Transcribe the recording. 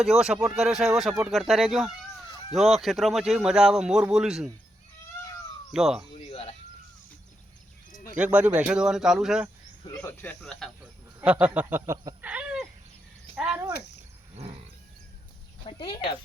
જેવો સપોર્ટ કર્યો છે એવો સપોર્ટ કરતા રહેજો. જો ખેતરોમાં કેવી મજા આવે, મોર બોલું છું. જો એક બાજુ ભેંસો દોવાનું ચાલુ છે.